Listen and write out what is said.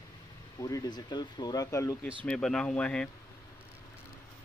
पूरी digital flora का look इसमें बना हुआ है।